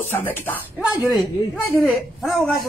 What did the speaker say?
Sanfɛ kita. I b'a joli ye? I b'a joli ye? Fana ko k'a.